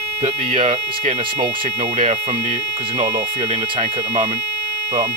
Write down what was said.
that it's getting a small signal there from the, because there's not a lot of fuel in the tank at the moment. But I'm